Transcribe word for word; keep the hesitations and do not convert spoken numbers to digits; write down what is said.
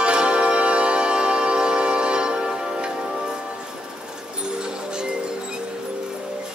(no speech)